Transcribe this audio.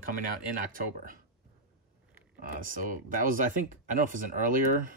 Coming out in October. So that was, I think, I don't know if it was an earlier.